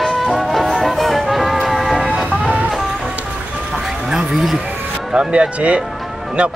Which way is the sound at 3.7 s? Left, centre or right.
Centre.